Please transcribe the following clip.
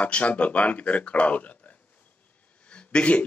साक्षात भगवान की तरह खड़ा हो जाता है। देखिए।